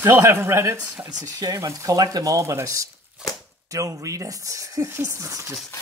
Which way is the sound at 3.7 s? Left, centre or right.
Right.